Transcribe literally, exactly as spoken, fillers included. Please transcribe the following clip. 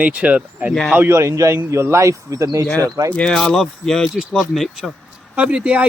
Nature and Yeah. how you are enjoying your life with the nature, yeah, right? Yeah, I love, yeah, just love nature. Every day I.